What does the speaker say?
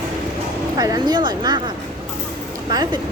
ไข่ร้านนี้อร่อยมากค่ะ ไม้ละ10